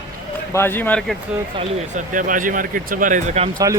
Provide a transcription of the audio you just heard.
भाजी मार्केटचं चालू आहे सध्या, भाजी मार्केटचं भरायचं काम चालू.